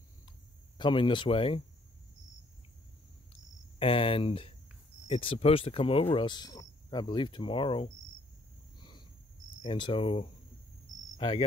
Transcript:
Coming this way. And it's supposed to come over us, I believe, tomorrow. And so I guess.